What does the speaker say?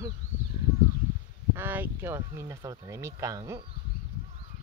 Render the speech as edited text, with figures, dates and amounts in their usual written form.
はい、今日はみんな揃ったね。みかん。